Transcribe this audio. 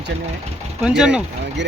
95.